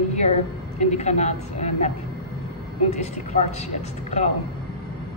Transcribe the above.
Hier in die Granat Map. Und ist die Quarz jetzt grau.